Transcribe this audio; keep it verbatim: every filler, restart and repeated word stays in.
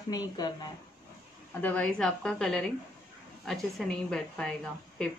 नहीं करना है, अदरवाइज आपका कलरिंग अच्छे से नहीं बैठ पाएगा पेपर।